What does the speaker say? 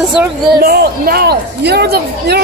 Deserve this. No, no, you're the.